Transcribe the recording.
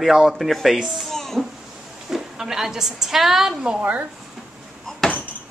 All up in your face. I'm going to add just a tad more.